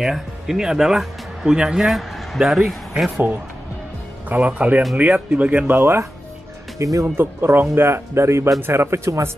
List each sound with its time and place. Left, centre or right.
0.0 s speech: centre
1.9 s speech: centre
4.3 s speech: right
5.8 s speech: right
6.8 s speech: right
7.2 s speech: right